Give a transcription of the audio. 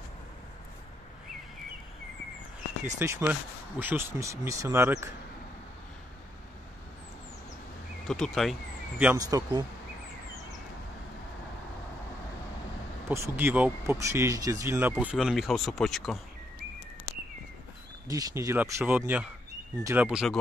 Jesteśmy u sióstr misjonarek. To tutaj, w Białymstoku, posługiwał po przyjeździe z Wilna błogosławiony Michał Sopoćko. Dziś niedziela przewodnia, niedziela Bożego